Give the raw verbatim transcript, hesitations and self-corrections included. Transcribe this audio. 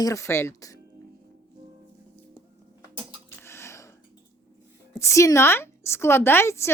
Лагерфельд. Ціна складається.